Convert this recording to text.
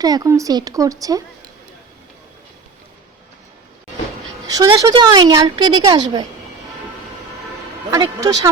এখন সেট করছে। সোজাসুজি হয়নি, আর একটু এদিকে আসবে, আর একটু।